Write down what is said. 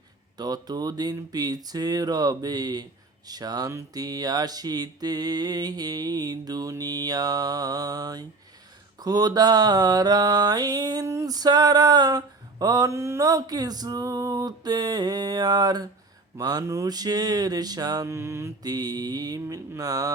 ততদিন পিছে রবে শান্তি আসিতে এই দুনিয়ায়। খোদার আইন ছাড়া অন্য কিছুতে আর মানুষের শান্তি।